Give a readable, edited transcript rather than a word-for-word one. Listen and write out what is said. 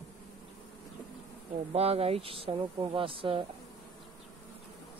O bag aici să nu cumva să.